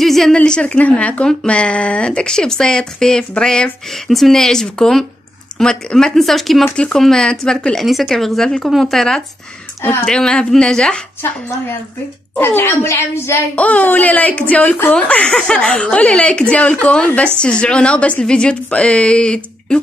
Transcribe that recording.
ديالنا اللي شاركناه معكم، ما داكشي بسيط خفيف ظريف، نتمنى يعجبكم. ما تنساوش كما قلت لكم تباركوا الانسة كعب غزال في الكومونتيرات وتدعيو معها بالنجاح ان شاء الله يا ربي هذا العام والعام الجاي. و les likes ديالكم و les likes ديالكم باش تشجعونا وباش الفيديو.